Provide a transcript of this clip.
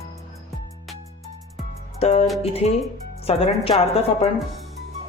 तर इथे साधारण 4 तास आपण.